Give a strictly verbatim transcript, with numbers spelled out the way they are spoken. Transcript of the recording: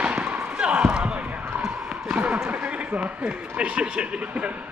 Sorry. You're good, you're good.